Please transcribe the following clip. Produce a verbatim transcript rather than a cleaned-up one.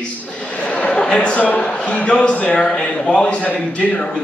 And so he goes there, and while he's having dinner with